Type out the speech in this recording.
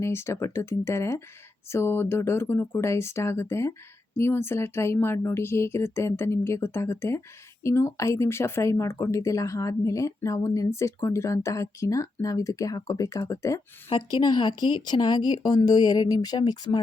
ಇಷ್ಟಪಟ್ಟು ತಿಂತಾರೆ. ಸೊ ದೊಡ್ಡವ್ರಿಗೂ ಕೂಡ ಇಷ್ಟ ಆಗುತ್ತೆ. ನೀವು ಒಂದ್ಸಲ ಟ್ರೈ ಮಾಡಿ ನೋಡಿ ಹೇಗಿರುತ್ತೆ ಅಂತ ನಿಮಗೆ ಗೊತ್ತಾಗುತ್ತೆ. ಇನ್ನು 5 ನಿಮಿಷ ಫ್ರೈ ಮಾಡ್ಕೊಂಡಿದ್ದೆಲ್ಲ ಆದಮೇಲೆ ನಾವು ನೆನೆಸಿಟ್ಕೊಂಡಿರೋಂಥ ಅಕ್ಕಿನ ನಾವು ಇದಕ್ಕೆ ಹಾಕ್ಕೋಬೇಕಾಗುತ್ತೆ. ಅಕ್ಕಿನ ಹಾಕಿ ಚೆನ್ನಾಗಿ ಒಂದು 2 ನಿಮಿಷ ಮಿಕ್ಸ್.